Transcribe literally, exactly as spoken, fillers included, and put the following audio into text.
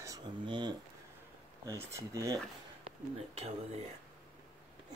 This one there, those two there, and that cover there.